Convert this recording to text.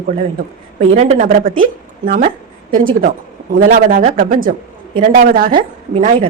கொள்ள வேண்டும். இப்போ இரண்டு நபரை பத்தி நாம தெரிஞ்சுக்கிட்டோம். முதலாவதாக பிரபஞ்சம், இரண்டாவதாக விநாயகர்.